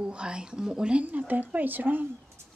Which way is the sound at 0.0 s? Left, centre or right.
Centre.